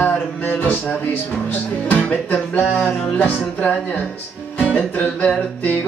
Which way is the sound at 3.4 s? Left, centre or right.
Left.